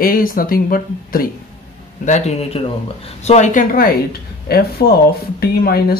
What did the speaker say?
A is nothing but 3. That you need to remember. So I can write f of t minus